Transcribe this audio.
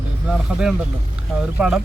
അർഹതയുണ്ടല്ലോ ആ ഒരു പടം.